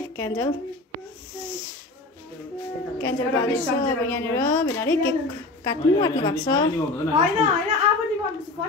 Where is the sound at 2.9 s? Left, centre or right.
Centre.